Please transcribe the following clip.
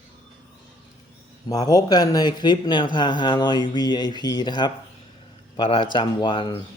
มาพบกันในคลิปแนวทางฮานอย VIP นะครับ ประจำวัน